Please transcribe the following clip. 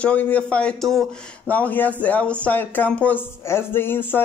Showing the 5-2. Now he has the outside Campos as the inside.